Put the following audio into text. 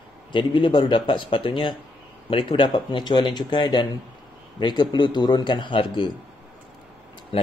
Jadi bila baru dapat, sepatutnya mereka dapat pengecualian cukai dan mereka perlu turunkan harga.